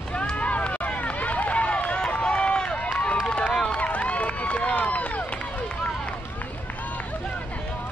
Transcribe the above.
Get out. Get out.